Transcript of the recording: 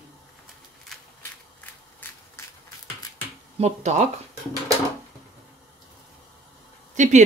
Вот так. Теперь